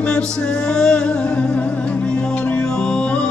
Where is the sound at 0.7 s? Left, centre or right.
Centre.